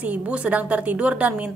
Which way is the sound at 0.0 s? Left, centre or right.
Centre.